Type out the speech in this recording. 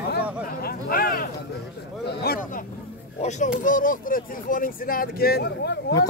Boshliq uzoqroq turib telefoning sinadi keyin.